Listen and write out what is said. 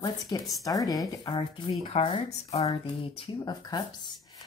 Let's get started. Our three cards are the Two of Cups,